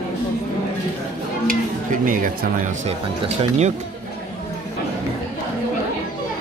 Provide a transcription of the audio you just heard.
Úgyhogy még egyszer nagyon szépen köszönjük.